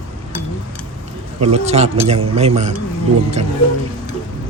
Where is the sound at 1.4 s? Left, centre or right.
Centre.